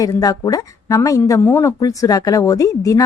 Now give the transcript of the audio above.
இருந்தால் கூட நம்ம இந்த 3 குல் சூறாக்களை ஓதி தின.